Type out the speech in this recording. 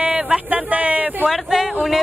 Bastante fuerte, un